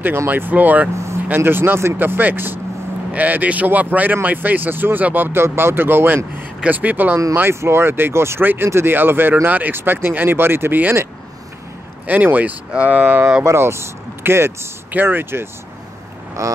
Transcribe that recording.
On my floor and there's nothing to fix. They show up right in my face as soon as I'm about to go in, because people on my floor, they go straight into the elevator not expecting anybody to be in it. Anyways, what else? Kids, carriages.